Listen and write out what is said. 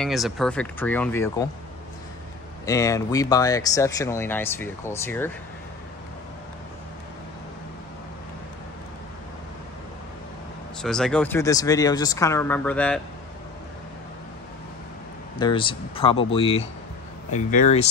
Is a perfect pre-owned vehicle, and we buy exceptionally nice vehicles here. So as I go through this video, just kind of remember that there's probably a very